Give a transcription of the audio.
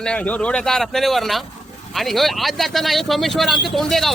ह्यो रोड येता रत्नागिरीवर ना आणि ह्यो आज जाताना हे सोमेश्वर आमचे तोंडे गाव.